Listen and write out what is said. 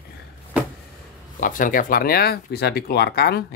Lapisan Kevlarnya bisa dikeluarkan.